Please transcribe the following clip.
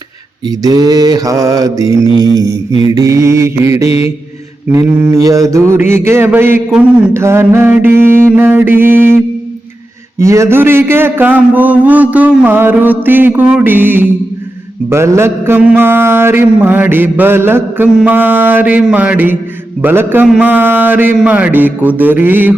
ಇದೇ ಹಾದಿನಿ ಹಿಡಿ ಹಿಡಿ, ನಿನ್ ಎದುರಿಗೆ ವೈಕುಂಠ ನಡಿ ನಡಿ. ಎದುರಿಗೆ ಕಾಂಬುವುದು ಮಾರುತಿ ಗುಡಿ. ಬಲಕ ಮಾರಿ ಮಾಡಿ, ಬಲಕ ಮಾರಿ ಮಾಡಿ, ಬಲಕ ಮಾರಿ ಮಾಡಿ ಕುದುರಿ.